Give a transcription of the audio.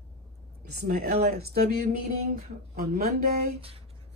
This is my LISW meeting on Monday.